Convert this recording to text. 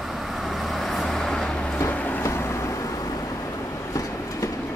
(no speech)